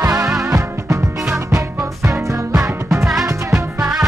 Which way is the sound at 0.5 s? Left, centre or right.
Right.